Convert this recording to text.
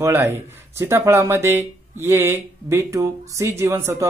फळ आहे. सीताफळामध्ये A, B2, C जीवनसत्व.